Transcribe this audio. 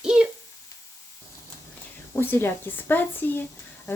І усілякі спеції.